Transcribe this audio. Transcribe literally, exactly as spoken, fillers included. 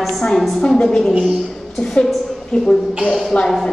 Science from the beginning to fit people's way of life.